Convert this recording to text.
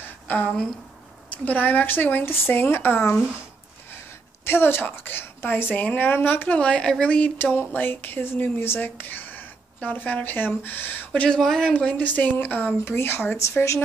But I'm actually going to sing Pillow Talk by Zayn, and I'm not gonna lie, I really don't like his new music. Not a fan of him, which is why I'm going to sing Brie Hart's version.